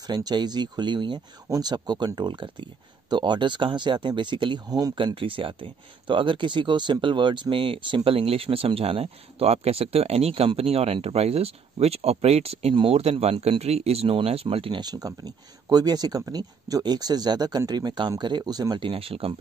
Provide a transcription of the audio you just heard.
Franchise खुली हुई हैं, उन सबको कंट्रोल करती है। तो ऑर्डर्स कहाँ से आते हैं? Basically home country से आते हैं। तो अगर किसी को सिंपल वर्ड्स में, सिंपल इंग्लिश में समझाना है तो आप कह सकते हो any company or enterprises which operates in more than one country is known as multinational company. कोई भी ऐसी कंपनी जो एक से ज़्यादा कंट्री में काम करे उसे मल्टीनेशनल कंपनी।